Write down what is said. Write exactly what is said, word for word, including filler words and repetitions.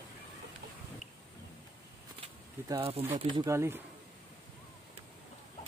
Kita pompa tujuh kali.